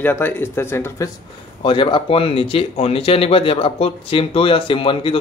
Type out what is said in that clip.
जाता है इस तरह से इंटरफेस। और जब आपको नीचे और नीचे आने के बाद जब आपको सिम 2 या सिम 1 की।